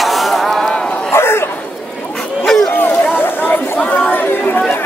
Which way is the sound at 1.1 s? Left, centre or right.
Left.